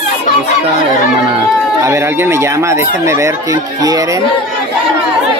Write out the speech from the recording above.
Esta hermana. A ver, alguien me llama, déjenme ver quién quieren.